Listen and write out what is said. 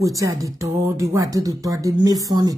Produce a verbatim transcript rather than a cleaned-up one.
Wetin I dey talk, the way I dey talk, I dey make funny.